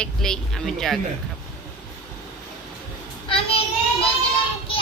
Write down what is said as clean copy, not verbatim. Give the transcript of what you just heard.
দেখলেই আমি ড্রাগন খাবো। আমি একদিন বলছিলাম কি।